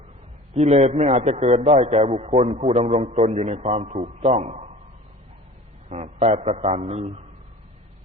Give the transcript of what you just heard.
กิเลสไม่อาจจะเกิดได้แก่บุคคลผู้ดำรงตนอยู่ในความถูกต้อง แปดประการนี้